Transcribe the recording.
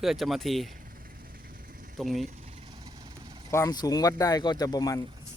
พื่อจะมาเท ตรงนี้ ความสูงวัดได้ก็จะประมาณ